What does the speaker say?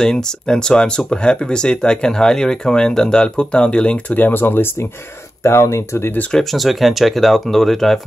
Since, and so I'm super happy with it. I can highly recommend, and I'll put down the link to the Amazon listing down into the description so you can check it out and order it right.